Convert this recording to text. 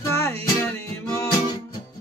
Fight anymore.